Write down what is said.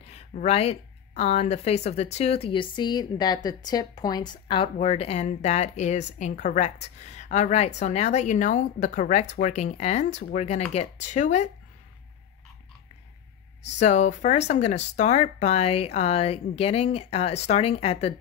Right on the face of the tooth, you see that the tip points outward, and that is incorrect. All right, so now that you know the correct working end, we're gonna get to it. So first I'm gonna start by starting at the